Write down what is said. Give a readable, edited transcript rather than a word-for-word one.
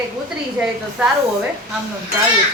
ઉતરી જાય તો સારું. હવે આમનું ચાલુ છે.